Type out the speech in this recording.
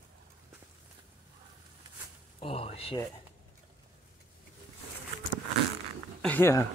Oh shit. Yeah.